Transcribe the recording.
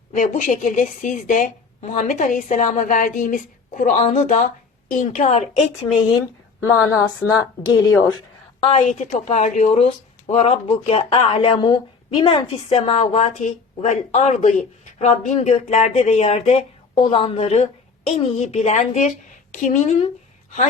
Ve bu şekilde siz de Muhammed Aleyhisselam'a verdiğimiz Kur'an'ı da inkar etmeyin manasına geliyor. Ayeti toparlıyoruz. Ve rabbuke a'lemu bimen fis semavati vel ardı. Rabbin göklerde ve yerde olanları en iyi bilendir. Kiminin